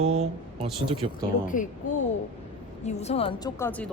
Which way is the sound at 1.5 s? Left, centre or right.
Left.